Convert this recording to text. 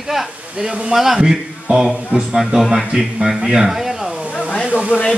Kak, dari Opung Malang. Fit Om Kusmanto Mancing Mania. Bayar loh. Main 20.000.